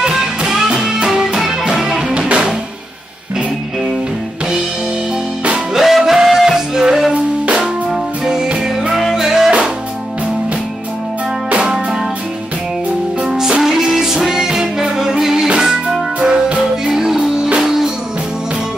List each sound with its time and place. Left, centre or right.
0.0 s music: centre
2.1 s music: right
5.8 s music: centre
9.1 s music: centre
11.5 s music: right
13.4 s music: centre
16.2 s music: right
16.8 s music: centre